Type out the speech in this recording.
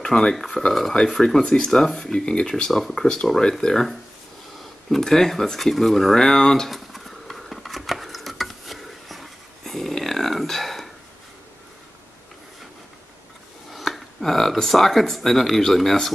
Electronic high frequency stuff, you can get yourself a crystal right there. Okay, let's keep moving around. And the sockets I don't usually mess